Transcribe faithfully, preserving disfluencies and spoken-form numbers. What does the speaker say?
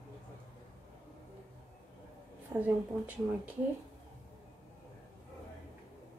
Fazer um pontinho aqui.